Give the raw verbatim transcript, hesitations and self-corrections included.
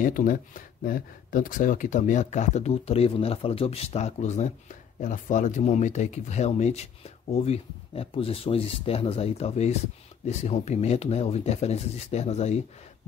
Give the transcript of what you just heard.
Né? Né? Tanto que saiu aqui também a carta do trevo, né? Ela fala de obstáculos, né? Ela fala de um momento aí que realmente houve, né, posições externas aí, talvez, desse rompimento, né? Houve interferências externas aí.